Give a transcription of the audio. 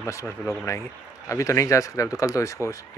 मस्त मस्त व्लॉग बनाएंगे। अभी तो नहीं जा सकता, तो कल तो इसको।